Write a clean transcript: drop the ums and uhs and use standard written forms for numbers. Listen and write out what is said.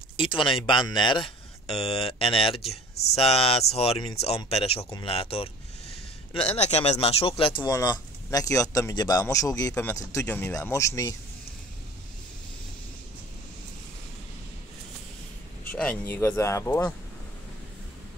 Itt van egy Banner Energy 130 amperes akkumulátor. Nekem ez már sok lett volna, neki adtam ugyebár a mosógépemet, hogy tudjon mivel mosni. És ennyi igazából.